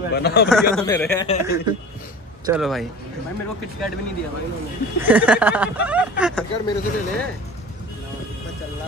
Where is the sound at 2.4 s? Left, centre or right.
Centre.